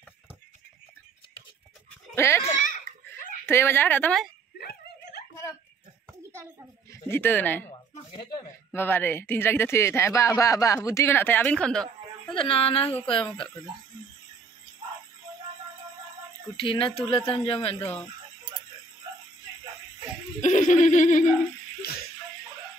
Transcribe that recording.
ᱦᱮᱴ, ᱛᱷᱩᱭᱮ ᱵᱟᱡᱟᱣ ᱟᱠᱟᱫ ᱛᱟᱢᱟᱭ? ᱡᱤᱛᱟᱹᱣ ᱮᱱᱟᱭ᱾ ᱵᱟᱵᱟ ᱨᱮ, ᱛᱤᱱ ᱨᱟᱹᱜᱤ ᱛᱮ ᱛᱷᱩᱭᱮ ᱛᱟᱦᱮᱸ᱾ ᱵᱟ, ᱵᱟ, ᱵᱟ, ᱵᱩᱫᱽᱫᱷᱤ ᱢᱮᱱᱟᱜ ᱛᱟᱭᱟ ᱟᱹᱵᱤᱱ ᱠᱷᱚᱱ ᱫᱚ᱾ ᱟᱫᱚ ᱱᱟᱣᱟ ᱱᱟᱣᱟ ᱠᱚᱠᱚ ᱮᱢ ᱟᱠᱟᱫ ᱠᱚᱫᱚ᱾ ᱠᱩᱴᱷᱤᱱ ᱛᱩᱞᱟᱹ ᱛᱮᱢ ᱡᱚᱢᱮᱫ ᱫᱚ᱾